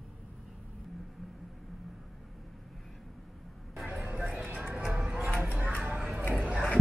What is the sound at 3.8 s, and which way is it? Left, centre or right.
Vehicle, right.